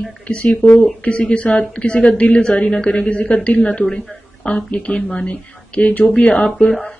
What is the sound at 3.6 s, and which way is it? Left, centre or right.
Speech, left.